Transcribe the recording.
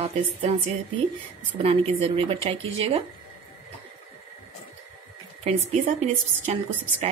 आप इस तरह से भी इसको बनाने की ज़रूर एक बार ट्राई कीजिएगा। फ्रेंड्स, प्लीज़ आप मेरे इस चैनल को सब्सक्राइब।